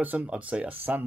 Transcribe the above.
I'd say a Sun.